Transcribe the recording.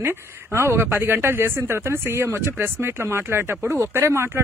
ఒక 10 గంటలు చేసిన తర్వాత సీఎం వచ్చి ప్రెస్ మీట్ లో మాట్లాడేటప్పుడు ఒక్కరే మాట్లాడు.